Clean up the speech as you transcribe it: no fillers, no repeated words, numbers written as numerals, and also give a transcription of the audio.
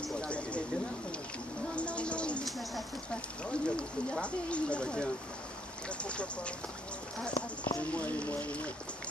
Non, non, non, il ne les attaque pas. Il a fait, il Ah bah tiens. Et moi, et moi, et moi.